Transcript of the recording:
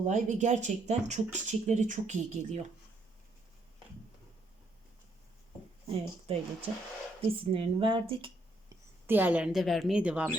Kolay ve gerçekten çok çiçeklere çok iyi geliyor. Evet, böylece besinlerini verdik. Diğerlerini de vermeye devam.